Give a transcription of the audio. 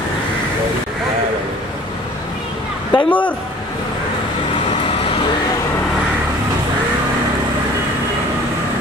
Taimur.